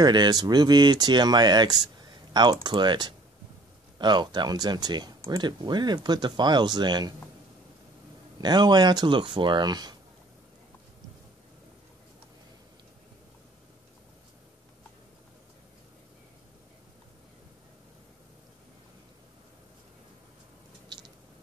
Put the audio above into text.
Here it is, Ruby TMIX output. Oh, that one's empty. Where did it put the files then? Now I have to look for them.